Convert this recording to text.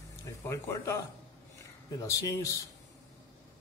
Aí pode cortar pedacinhos.